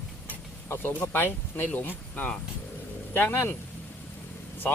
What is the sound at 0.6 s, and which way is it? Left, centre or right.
Speech, left.